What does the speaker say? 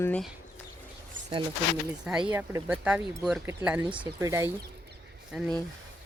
ને ચાલો ફેમિલી, જઈએ આપણે, બતાવીએ બોર કેટલા નીચે પડાઈ અને.